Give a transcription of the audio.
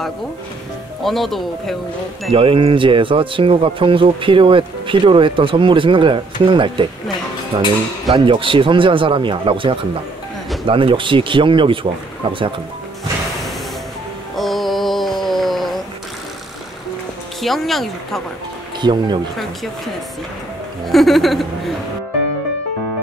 하고 언어도 배우고. 네. 여행지에서 친구가 평소 필요로 했던 선물이 생각날 때 난 역시 섬세한 사람이야 라고 생각한다. 네. 나는 역시 기억력이 좋아 라고 생각한다. 기억력이 좋다고 할 거야. 기억력이 좋다. 잘 기억해냈으니까.